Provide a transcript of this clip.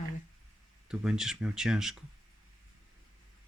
Tu będziesz miał ciężko.